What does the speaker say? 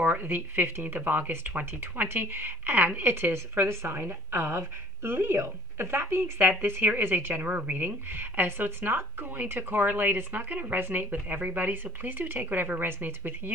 For the 15th of August 2020, and it is for the sign of Leo. That being said, this here is a general reading, so it's not going to correlate, it's not going to resonate with everybody, so please do take whatever resonates with you.